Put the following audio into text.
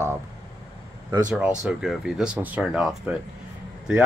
Those are also Govee. This one's turned off, but the